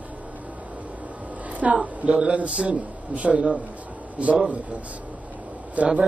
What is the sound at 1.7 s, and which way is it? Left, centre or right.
Speech, right.